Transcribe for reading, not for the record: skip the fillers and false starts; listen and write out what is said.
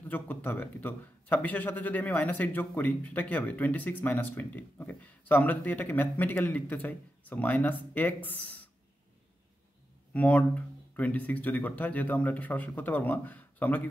যোগ করতে হবে আর কি। তো 26-এর সাথে যদি আমি -8 যোগ করি, সেটা কী হবে? 26 minus 20, okay. So আমরা যদি এটাকে ম্যাথমেটিক্যালি লিখতে চাই, so minus x mod 26 যদি করতে হয়, যেহেতু আমরা এটা সরাসরি করতে পারবো না, সো আমরা কি